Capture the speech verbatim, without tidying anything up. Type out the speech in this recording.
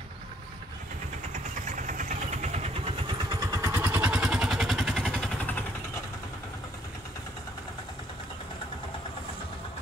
(no speech)